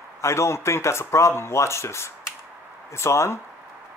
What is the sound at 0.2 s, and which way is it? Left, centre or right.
A man's voice, left.